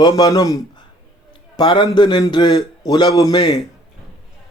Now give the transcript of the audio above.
ரோமனும் பரந்து நின்று உலவுமே.